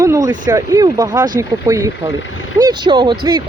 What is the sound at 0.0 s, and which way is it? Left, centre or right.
Speech, centre.